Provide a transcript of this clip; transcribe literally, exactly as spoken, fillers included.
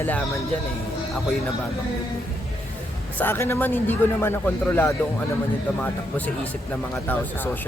Nalaman dyan eh, ako yung nababanggit eh. Sa akin naman, hindi ko naman nakontrolado kung ano man yung tumatakbo sa isip ng mga tao sa social.